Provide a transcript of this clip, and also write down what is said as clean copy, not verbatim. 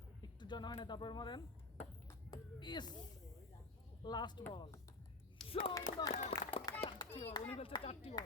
একটু জন্য হয় না, তারপর মারেন। ইস, লাস্ট বল, সুন্দর। চারটি বল উনি ফেলছে, চারটি বল।